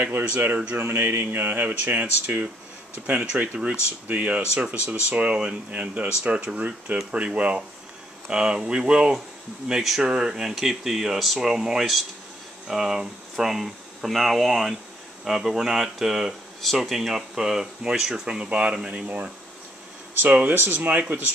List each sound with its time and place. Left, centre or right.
0.7 s speech: right
3.1 s speech: centre
19.0 s speech: right
20.5 s speech: right